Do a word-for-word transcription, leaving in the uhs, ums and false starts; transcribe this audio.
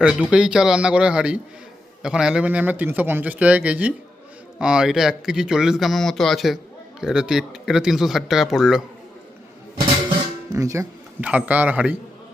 এটা দু কেজি চাল রান্না করা হাঁড়ি, এখন অ্যালুমিনিয়ামের তিনশো পঞ্চাশ টাকা কেজি। আর এটা এক কেজি চল্লিশ গ্রামের মতো আছে। এটা এটা তিনশো ষাট টাকা পড়লো। নিচে ঢাকা আর হাঁড়ি।